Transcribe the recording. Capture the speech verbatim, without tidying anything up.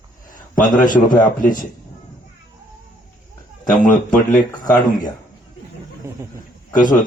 पंधराशे रुपये आपलेच आहे. त्यामुळे पडले काढून घ्या. कसं होतं?